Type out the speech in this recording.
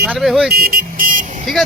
Survey হয়েছে, ঠিক আছে।